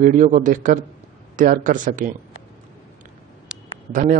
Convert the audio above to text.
Video को देखकर तैयार कर सकें। धन्यवाद।